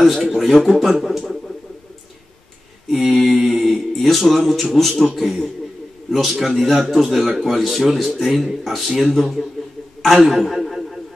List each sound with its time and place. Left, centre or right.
0.0 s speech: centre
2.9 s speech: centre
3.3 s music: centre
3.6 s a man's voice: centre
10.2 s a sound: centre